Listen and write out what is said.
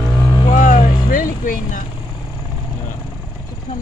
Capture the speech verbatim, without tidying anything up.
Whoa, it's really green that. Yeah.